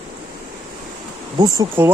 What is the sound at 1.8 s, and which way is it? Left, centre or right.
Speech, centre.